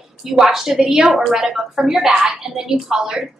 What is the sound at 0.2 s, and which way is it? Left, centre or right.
A woman's voice, centre.